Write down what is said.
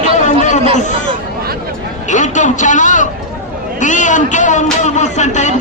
Ongole bulls YouTube channel BNK Ongole bulls అని type.